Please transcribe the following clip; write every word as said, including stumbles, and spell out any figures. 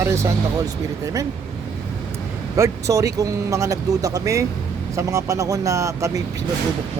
Son, the Holy Spirit. Amen. Lord, sorry kung mga nagduda kami sa mga panahon na kami sinusubok mo.